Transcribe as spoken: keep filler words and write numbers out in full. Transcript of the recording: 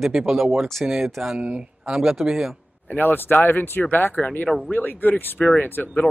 The people that works in it, and, and I'm glad to be here. And now let's dive into your background. You had a really good experience at Little